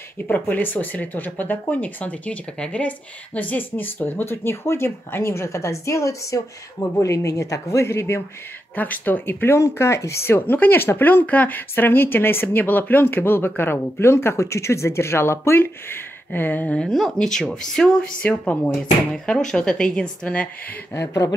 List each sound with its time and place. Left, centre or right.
0.3 s speech: left
8.7 s speech: left
9.6 s speech: left
16.7 s speech: centre
20.9 s speech: left